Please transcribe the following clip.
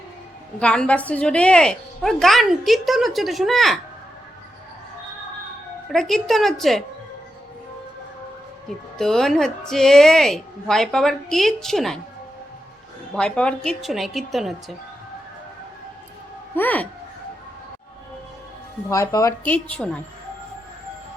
গান বাজছে জোরে, ওর গান কীর্তন হচ্ছে তো, শোনা, ওটা কীর্তন হচ্ছে, কীর্তন হচ্ছে। ভয় পাওয়ার কিচ্ছু নাই, ভয় পাওয়ার কিচ্ছু নাই, কীর্তন হচ্ছে। হ্যাঁ, ভয় পাওয়ার কিচ্ছু নাই।